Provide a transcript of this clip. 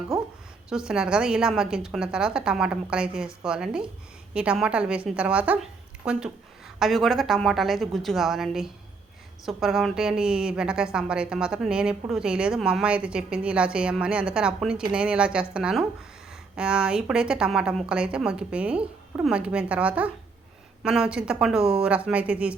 చూస్తున్నారు కదా, ఇలా మగ్గించుకున్న తర్వాత టమాటా ముక్కలు అయితే వేసుకోవాలండి. ఈ టమాటాలు వేసిన తర్వాత కొంచెం అవి కూడా టమాటాలు అయితే గుజ్జు కావాలండి. సూపర్గా ఉంటాయండి ఈ బెండకాయ సాంబార్ అయితే మాత్రం. నేను ఎప్పుడు చేయలేదు, మా అమ్మ అయితే చెప్పింది ఇలా చేయమని, అందుకని అప్పటి నుంచి నేను ఇలా చేస్తున్నాను. ఇప్పుడైతే టమాటా ముక్కలు అయితే మగ్గిపోయి, ఇప్పుడు మగ్గిపోయిన తర్వాత మనం చింతపండు రసం అయితే తీసి.